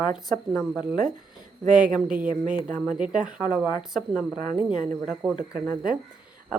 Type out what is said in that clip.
WhatsApp നമ്പറിൽ വേഗം DM ചെയ്താൽ മതി കേട്ടോ. അവളെ വാട്സപ്പ് നമ്പറാണ് ഞാനിവിടെ കൊടുക്കുന്നത്.